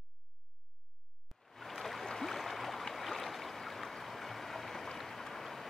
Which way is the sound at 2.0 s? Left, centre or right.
Centre.